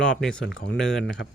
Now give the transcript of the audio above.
รอบในส่วนของเนินนะครับ